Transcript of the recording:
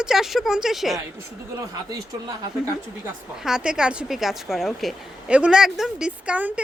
450-এ। হ্যাঁ, এটা শুধু কোনো হাতে স্টোন না, হাতে কারচুপি কাজ করা। হাতে কারচুপি কাজ করা, ওকে। এগুলো একদম ডিসকাউন্টে।